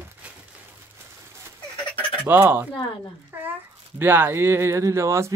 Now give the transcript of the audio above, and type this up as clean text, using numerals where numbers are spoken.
بار. نه، نه. بیا، یه دونه لباس.